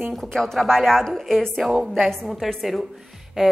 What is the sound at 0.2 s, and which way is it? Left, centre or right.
A woman's voice, centre.